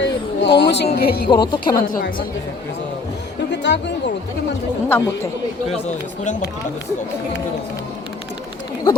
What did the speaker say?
너무 신기해. 이걸 어떻게 만드셨지? 그래서 이렇게 작은 걸 어떻게 만드셨지? 난 못해. 그래서 소량밖에 만들 수가 없어요. 힘들어서. 이거.